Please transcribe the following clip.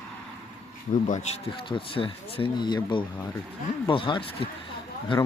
Ви бачите, хто це. Це не є болгари. Ну, болгарські.